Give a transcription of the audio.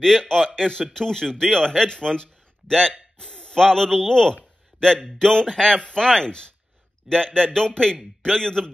There are institutions, there are hedge funds that follow the law, that don't have fines, that don't pay billions of